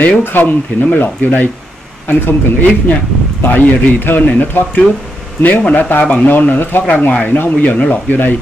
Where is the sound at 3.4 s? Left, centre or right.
Left.